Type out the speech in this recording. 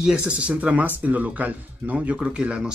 Y este se centra más en lo local, ¿no? Yo creo que la